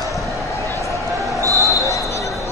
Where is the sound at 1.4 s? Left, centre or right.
Right.